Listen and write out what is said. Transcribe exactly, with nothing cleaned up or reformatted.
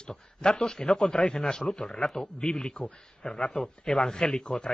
Datos que no contradicen en absoluto el relato bíblico, el relato evangélico.